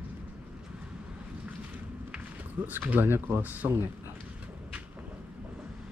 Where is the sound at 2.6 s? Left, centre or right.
Right.